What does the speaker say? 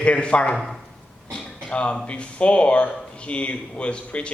เทนฟัง Before he was preaching.